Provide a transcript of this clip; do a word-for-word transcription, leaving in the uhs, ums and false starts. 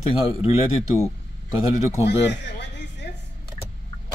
Related to catalytic converter. What is this?